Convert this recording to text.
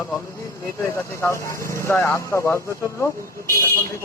Already late হয়ে গেছে, কারণ প্রায় 8টা বাজতে চললো। এখন।